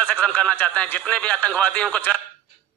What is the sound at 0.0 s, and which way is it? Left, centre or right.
Speech, left.